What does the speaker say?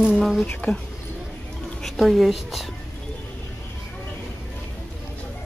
Немножечко, что есть.